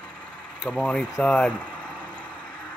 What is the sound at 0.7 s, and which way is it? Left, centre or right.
Speech, centre.